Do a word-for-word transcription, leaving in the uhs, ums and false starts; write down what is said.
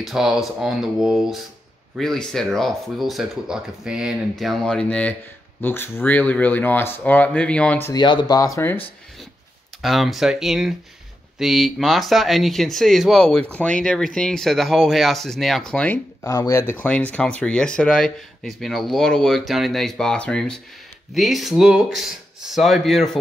Tiles on the walls really set it off. We've also put like a fan and downlight in there. Looks really, really nice. All right, moving on to the other bathrooms. Um, so in the master, and you can see as well, we've cleaned everything. So the whole house is now clean. Uh, we had the cleaners come through yesterday. There's been a lot of work done in these bathrooms. This looks so beautiful.